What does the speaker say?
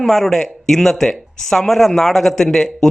മാരുടെ ഇന്നത്തെ സമര നാടകത്തിന്റെ.